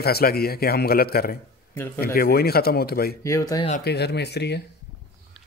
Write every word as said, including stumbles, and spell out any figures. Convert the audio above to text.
फैसला किया है कि हम गलत कर रहे हैं, इनके वो ही नहीं ख़त्म होते भाई। ये बताएं, आपके घर में स्त्री है?